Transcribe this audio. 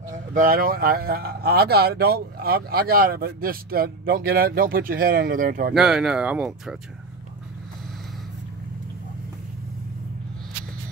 But I don't. I got it. Don't. I got it. But just don't get out. Don't put your head under there until I get it. No, I won't touch it.